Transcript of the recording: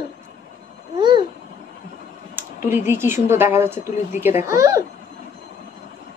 তুলি দি কি সুন্দর দেখা যাচ্ছে, তুলির দিকে দেখো।